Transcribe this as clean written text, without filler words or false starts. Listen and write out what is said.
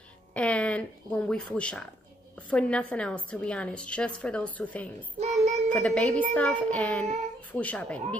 And when we food shop. For nothing else, to be honest, just for those two things. For the baby stuff and food shopping.